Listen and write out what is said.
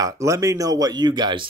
Let me know what you guys